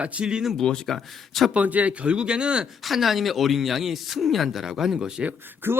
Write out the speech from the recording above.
진리는 무엇일까? 첫 번째, 결국에는 하나님의 어린 양이 승리한다라고 하는 것이에요. 그